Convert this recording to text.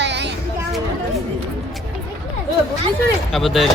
આ બધા.